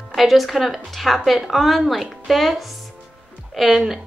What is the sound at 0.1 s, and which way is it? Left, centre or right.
A woman's voice, centre.